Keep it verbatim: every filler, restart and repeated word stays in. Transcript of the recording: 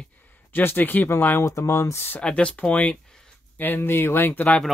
Just to keep in line with the months at this point and the length that I've been